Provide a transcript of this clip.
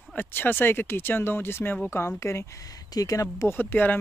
अच्छा सा एक किचन दूँ जिसमें वो काम करें, ठीक है ना। बहुत प्यारा।